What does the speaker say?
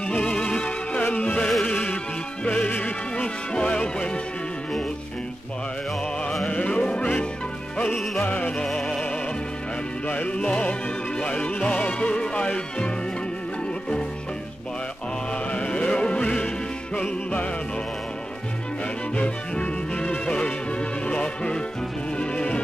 Moon, and maybe fate will smile when she knows she's my Irish Alannah. And I love her, I love her, I do. She's my Irish Alannah, and if you knew her, you'd love her too.